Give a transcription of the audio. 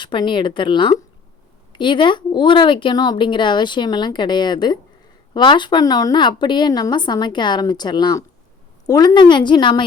பண்ணி எடுத்துடலாம். இதை ஊற வைக்கணும் அப்படிங்கிற அவசியமெல்லாம் கிடையாது. வாஷ் பண்ண உடனே அப்படியே நம்ம சமைக்க ஆரம்பிச்சிடலாம். உளுந்தங்கஞ்சி நாம்.